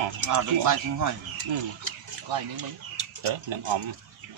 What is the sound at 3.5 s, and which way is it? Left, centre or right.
Speech, right.